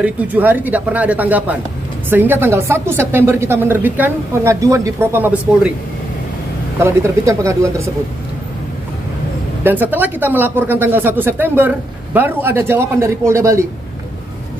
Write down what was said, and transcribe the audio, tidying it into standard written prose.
Dari 7 hari tidak pernah ada tanggapan. Sehingga tanggal 1 September kita menerbitkan pengaduan di Propam Mabes Polri. Telah diterbitkan pengaduan tersebut. Dan setelah kita melaporkan tanggal 1 September, baru ada jawaban dari Polda Bali.